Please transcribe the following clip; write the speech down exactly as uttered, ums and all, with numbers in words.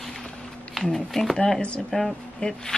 And I think that is about it.